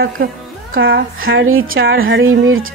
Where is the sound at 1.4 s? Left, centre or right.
Right.